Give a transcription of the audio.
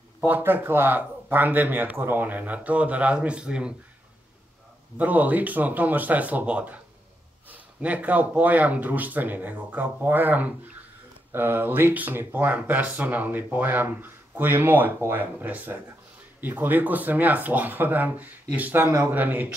Potakla pandemija korone na to da razmislim vrlo lično o tome šta je sloboda. Ne kao pojam društveni, nego kao pojam lični pojam, personalni pojam, koji je moj pojam pre svega. I koliko sam ja slobodan i šta me ograničava.